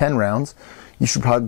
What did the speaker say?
10 rounds, you should probably